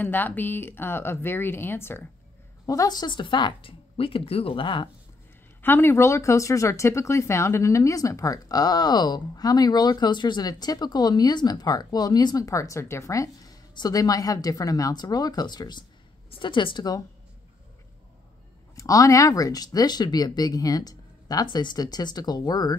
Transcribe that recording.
That be a varied answer? Well, that's just a fact. We could Google that. How many roller coasters are typically found in an amusement park? Oh, how many roller coasters in a typical amusement park? Well, amusement parks are different, so they might have different amounts of roller coasters. Statistical. On average, this should be a big hint. That's a statistical word.